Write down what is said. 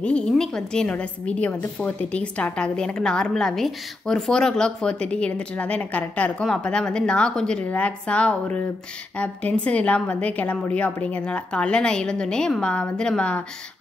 இன்றைக்கி வந்துட்டு என்னோடய வீடியோ வந்து 4:30க்கு ஸ்டார்ட் ஆகுது. எனக்கு நார்மலாகவே ஒரு 4 o'clock 4:30க்கு எழுந்துட்டுனா தான் எனக்கு கரெக்டாக இருக்கும். அப்போ தான் வந்து நான் கொஞ்சம் ரிலாக்ஸாக ஒரு டென்ஷன் இல்லாமல் வந்து கிளம்ப முடியும். அப்படிங்கிறதுனால காலைல நான் எழுந்தோடனே வந்து நம்ம.